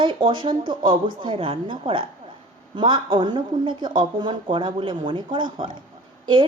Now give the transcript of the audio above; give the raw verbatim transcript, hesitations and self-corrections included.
তাই অশান্ত অবস্থায় রান্না করা মা অন্নপূর্ণাকে অপমান করা বলে মনে করা হয়। এর।